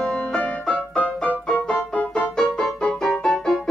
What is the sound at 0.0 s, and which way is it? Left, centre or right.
Music, centre.